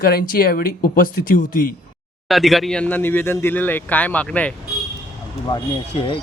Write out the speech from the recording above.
यावेळी उपस्थिती होती. अधिकारी यांना निवेदन दिलेलं आहे, काय मागणं आहे? आमची मागणी अशी आहे.